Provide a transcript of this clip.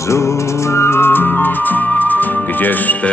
Gdzież te